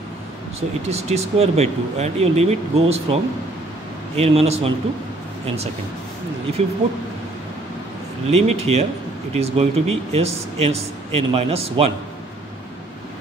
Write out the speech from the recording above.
So it is t square by 2, and your limit goes from n minus 1 to n second. If you put limit here, it is going to be s n minus 1.